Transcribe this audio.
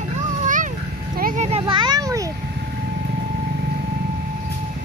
Ada balang, wih.